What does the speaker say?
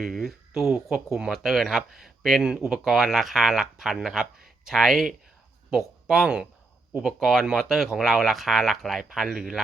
รือตู้ควบคุมมอเตอร์นะครับ เป็นอุปกรณ์ราคาหลักพันนะครับ ใช้ ปกป้องอุปกรณ์มอเตอร์ของเราราคาหลักหลายพันหรือ